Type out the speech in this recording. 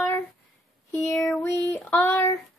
Here we are.